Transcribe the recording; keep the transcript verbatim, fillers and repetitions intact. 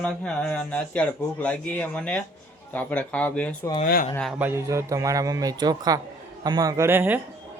નથી અને અત્યારે ભૂખ લાગી છે મને, તો આપણે ખાવા બેસું હવે. અને આ બાજુ જો તો મારા મમ્મી ચોખા આમાં કરે છે.